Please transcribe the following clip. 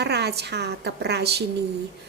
ราชากับราชินี